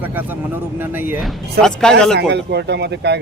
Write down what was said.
प्रकारचा मनोरुग्ण नाही आहे. आज काय झालं? कोर्टामध्ये काय?